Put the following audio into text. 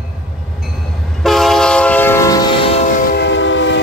(no speech)